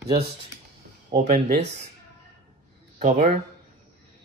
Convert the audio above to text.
Just open this cover.